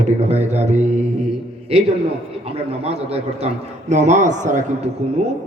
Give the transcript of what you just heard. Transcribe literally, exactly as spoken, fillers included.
কঠিন হয়ে যাবে। এই জন্য আমরা নমাজ আদায় করতাম। নমাজ ছাড়া কিন্তু কোনো।